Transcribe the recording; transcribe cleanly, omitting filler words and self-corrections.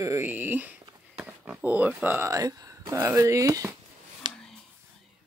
3, 4, 5. 5 of these.